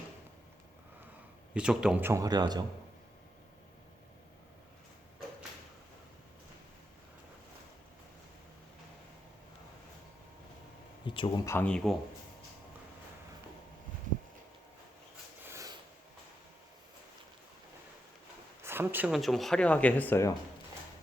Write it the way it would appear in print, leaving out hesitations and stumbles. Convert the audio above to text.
이쪽도 엄청 화려하죠. 이쪽은 방이고, 3층은 좀 화려하게 했어요.